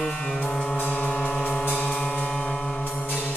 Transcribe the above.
(no speech)